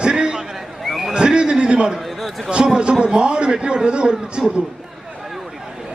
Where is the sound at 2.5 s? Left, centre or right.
Right.